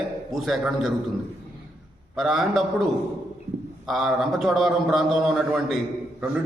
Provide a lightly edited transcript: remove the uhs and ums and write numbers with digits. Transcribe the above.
భూసేకరణ జరుగుతుంది. మరి అలాంటప్పుడు ఆ రంపచోడవరం ప్రాంతంలో ఉన్నటువంటి 2.